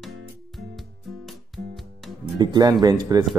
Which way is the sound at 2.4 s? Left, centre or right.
Centre.